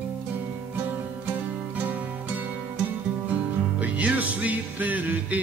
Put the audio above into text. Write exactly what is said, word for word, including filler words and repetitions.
A year sleeping.